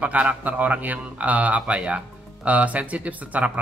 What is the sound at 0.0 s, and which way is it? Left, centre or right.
A man's voice, right.